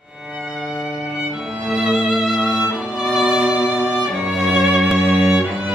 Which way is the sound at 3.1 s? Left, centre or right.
Centre.